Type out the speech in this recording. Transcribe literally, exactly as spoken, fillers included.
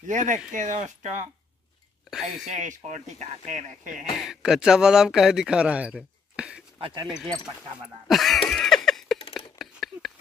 ये देखिए दोस्तों, ऐसे इसको टिका के रखे हैं। कच्चा बादाम काहे दिखा रहा है रे? अच्छा लीजिए पक्का बादाम।